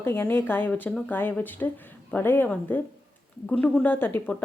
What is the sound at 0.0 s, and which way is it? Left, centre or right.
A woman's voice, left.